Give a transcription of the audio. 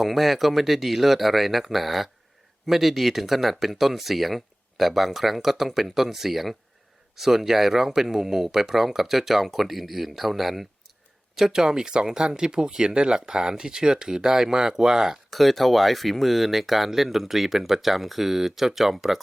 ของแม่ก็ไม่ได้ดีเลิศอะไรนักหนา ไม่ได้ดีถึงขนาดเป็นต้นเสียง แต่บางครั้งก็ต้องเป็นต้นเสียง ส่วนใหญ่ร้องเป็นหมู่ๆไปพร้อมกับเจ้าจอมคนอื่นๆ เท่านั้น เจ้าจอมอีกสองท่านที่ผู้เขียนได้หลักฐานที่เชื่อถือได้มากว่า เคยถวายฝีมือในการเล่นดนตรีเป็นประจำคือเจ้าจอมประ